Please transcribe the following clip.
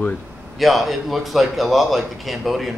Wood. Yeah, it looks like a lot like the Cambodian.